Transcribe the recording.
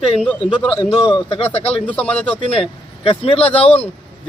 हिंदू हिंदू हिंदू सगळ्या सकल हिंदू समाजाच्या वतीने काश्मीरला जाऊन.